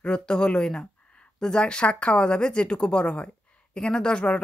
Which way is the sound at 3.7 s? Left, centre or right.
Left.